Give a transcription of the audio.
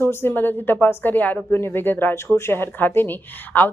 સોર્સની મદદથી તપાસ કરી આરોપીઓની વિગત રાજકોટ શહેર ખાતેની.